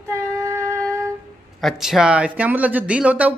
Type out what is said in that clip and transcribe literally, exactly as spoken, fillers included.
अच्छा, इसका मतलब जो दिल होता है वो।